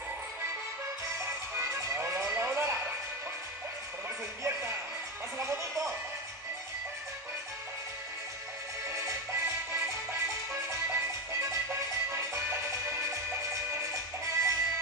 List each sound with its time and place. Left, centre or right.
1.2 s music: right
4.4 s music: right
8.8 s music: right
14.2 s music: right